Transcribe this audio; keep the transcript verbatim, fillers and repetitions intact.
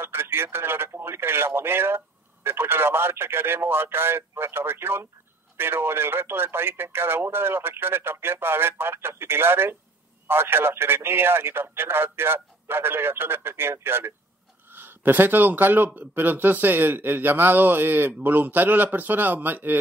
Al presidente de la República en La Moneda, después de una marcha que haremos acá en nuestra región, pero en el resto del país, en cada una de las regiones también va a haber marchas similares hacia la Seremía y también hacia las delegaciones presidenciales. Perfecto, don Carlos, pero entonces el, el llamado eh, voluntario de las personas, eh,